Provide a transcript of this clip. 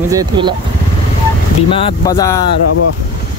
चाहिँ यति बेला भिमात बजार। अब।